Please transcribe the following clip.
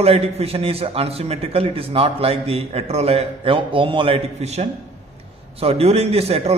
Heterolytic fission is unsymmetrical. It is not like the homolytic fission. So during this